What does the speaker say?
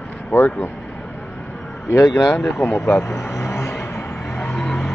Porco. ¿Y es grande como plato?